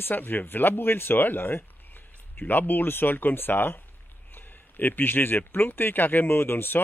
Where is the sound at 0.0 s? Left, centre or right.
Left.